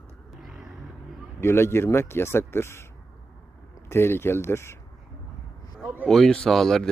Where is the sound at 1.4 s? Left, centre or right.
Left.